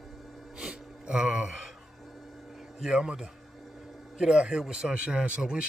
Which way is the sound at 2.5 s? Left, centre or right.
Centre.